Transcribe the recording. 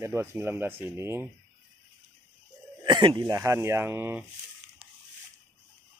219 ini di lahan yang